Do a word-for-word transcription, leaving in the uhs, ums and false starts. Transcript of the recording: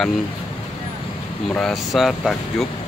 Merasa takjub.